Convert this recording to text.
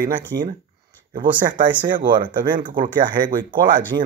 Na quina. Eu vou acertar isso aí agora. Tá vendo que eu coloquei a régua aí coladinha?